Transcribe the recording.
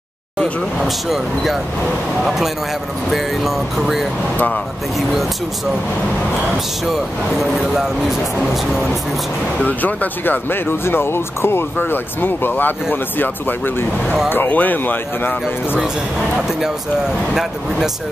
Future? I'm sure. I plan on having a very long career. I think he will too, so I'm sure you're gonna get a lot of music from us, you know, in the future. The joint that you guys made, it was, you know, it was cool, it was very like smooth, but a lot of people want to see y'all two like really go in, like, you know what I mean? That was the reason. I think that was not necessarily.